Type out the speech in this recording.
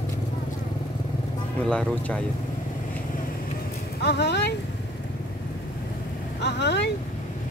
មើលឡារោចៃ អស់ហើយអស់ហើយ។